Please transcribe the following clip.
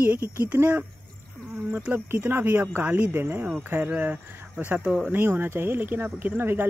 ये कि कितने मतलब कितना भी आप गाली दे लें, खैर वैसा तो नहीं होना चाहिए, लेकिन आप कितना भी गाली।